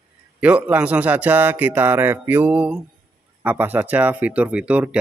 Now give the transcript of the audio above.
Yuk langsung saja kita review apa saja fitur-fitur.